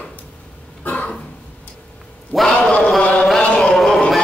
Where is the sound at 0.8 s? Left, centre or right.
Left.